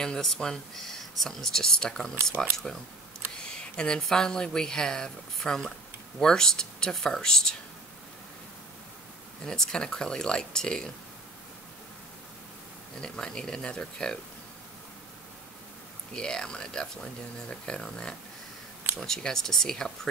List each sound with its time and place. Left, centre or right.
0.0 s speech: centre
9.5 s speech: centre
13.0 s speech: centre
16.1 s speech: centre